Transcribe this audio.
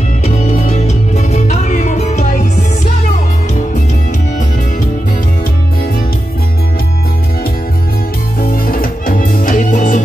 ¡Ánimo, paisano! Y por